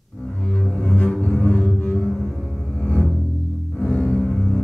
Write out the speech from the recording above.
(no speech)